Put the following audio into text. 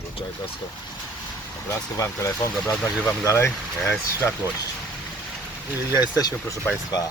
Dobra, schowałem telefon, dobra, nagrywamy dalej. Jest światłość. I jesteśmy, proszę Państwa.